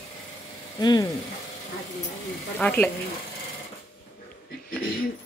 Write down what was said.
అట్లే.